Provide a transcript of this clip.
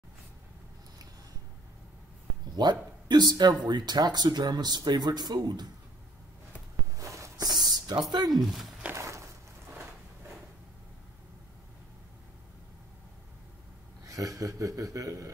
What is every taxidermist's favorite food? Stuffing.